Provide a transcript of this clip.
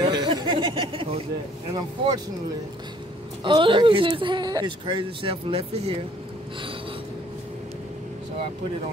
Hold that. And unfortunately, Oh, that was his hat. His crazy self left it here. So I put it on.